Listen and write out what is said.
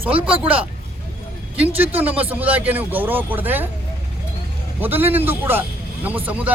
ಸ್ವಲ್ಪ ಕೂಡ ಕಿಂಚಿತ್ತು ನಮ್ಮ ಸಮುದಾಯಕ್ಕೆ ನೀವು ಗೌರವ ಕೊಡದೆ ಮೊದಲಿನಿಂದ ಕೂಡ ನಮ್ಮ ಸಮುದಾಯ.